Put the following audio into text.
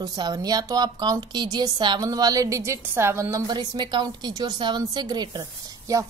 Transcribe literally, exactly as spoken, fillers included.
seven. या तो आप काउंट कीजिए सेवन वाले digit, seven number इसमें काउंट कीजिए और सेवन से ग्रेटर, या।